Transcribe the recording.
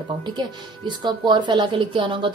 पाओ, ठीक है। इसको आपको और फैला के लिख के आना होगा।